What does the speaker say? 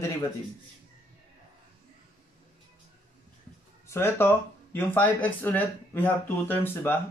Derivative. So, ito, yung 5x ulit, we have two terms, diba?